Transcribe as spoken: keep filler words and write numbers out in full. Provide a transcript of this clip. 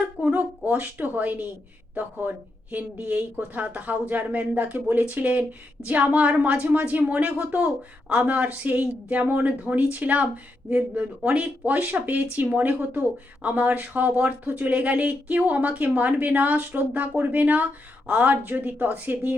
কোনো কষ্ট হয়নি। তখন হেনরি এই কথা হাউজারম্যানদাকে বলেছিলেন যে আমার মাঝে মাঝে মনে হতো, আমার সেই যেমন ধনী ছিলাম, যে অনেক পয়সা পেয়েছি, মনে হতো আমার সব অর্থ চলে গেলে কেউ আমাকে মানবে না, শ্রদ্ধা করবে না। আর যদি সেদিন।